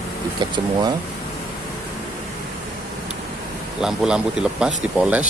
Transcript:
Dicat semua. Lampu-lampu dilepas, dipoles.